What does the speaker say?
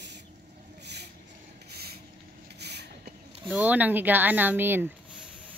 Doon ang higaan namin.